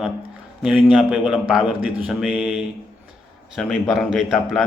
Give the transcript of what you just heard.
At ngayon nga po ay walang power dito sa may barangay Taplan.